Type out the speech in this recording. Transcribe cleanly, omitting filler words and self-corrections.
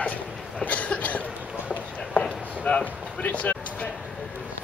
But it's a.